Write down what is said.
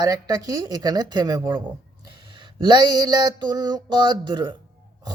আর একটা কি এখানে থেমে পড়ব। লাইলাতুল কদর।